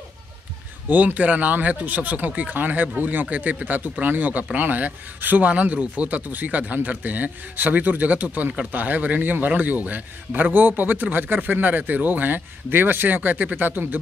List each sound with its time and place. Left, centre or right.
0.8 s speech: right